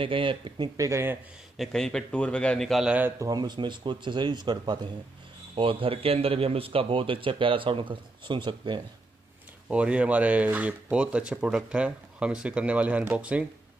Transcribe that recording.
गए हैं, पिकनिक पे गए हैं या कहीं पे टूर वगैरह निकाला है तो हम उसमें इसको अच्छे से यूज़ कर पाते हैं। और घर के अंदर भी हम इसका बहुत अच्छा प्यारा साउंड सुन सकते हैं। और ये हमारे ये बहुत अच्छे प्रोडक्ट हैं। हम इसे करने वाले हैं अनबॉक्सिंग।